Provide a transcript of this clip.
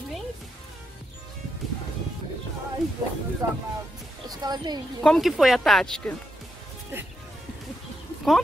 Ai, Jesus amado. Acho que ela é bem-vinda. Como que foi a tática? Conta.